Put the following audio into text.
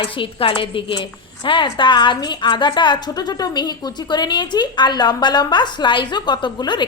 শীতকালের দিকে। হ্যাঁ, তা আমি আদাটা ছোট ছোট মিহি কুচি করে নিয়েছি আর লম্বা লম্বা স্লাইসও কতকগুলো।